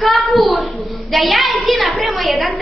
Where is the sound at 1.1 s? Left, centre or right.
Centre.